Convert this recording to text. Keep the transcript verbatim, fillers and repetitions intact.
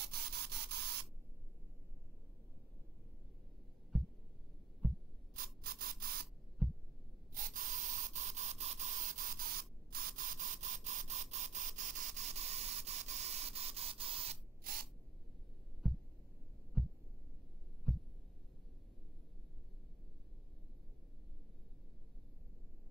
(no speech)